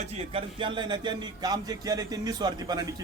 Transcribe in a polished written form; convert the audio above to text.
आहेत, कारण त्यांना ना त्यांनी काम जे केले ते निस्वार्थीपणाने.